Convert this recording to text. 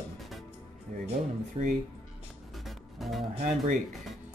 There you go, number 3. Handbrake.